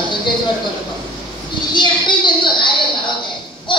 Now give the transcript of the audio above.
ചേച്ചി വഴക്കൊന്നും പറഞ്ഞു? ഇല്ല. പിന്നെ എന്തുവാ കാര്യം പറ?